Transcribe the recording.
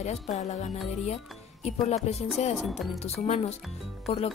Para la ganadería y por la presencia de asentamientos humanos, por lo